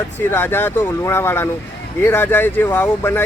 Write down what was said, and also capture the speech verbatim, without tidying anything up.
સિંહ રાજા હતો લુણાવાડાનો, એ રાજાએ જે વાવો બનાવી.